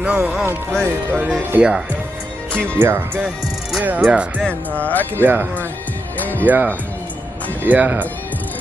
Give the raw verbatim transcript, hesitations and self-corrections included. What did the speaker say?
No, I don't play about it. Yeah. Keep Yeah. Yeah, Yeah. I stand, I can Yeah. run. Yeah. Yeah.